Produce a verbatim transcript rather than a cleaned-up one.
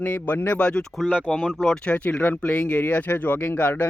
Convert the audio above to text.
બંને બાજુ જ ખુલ્લા કોમન પ્લોટ છે, children playing area છે, જોગિંગ ગાર્ડન.